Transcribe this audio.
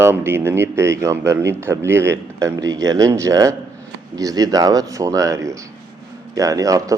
Dinini, peygamberliğini tebliğ et emri gelince gizli davet sona eriyor. Yani artık.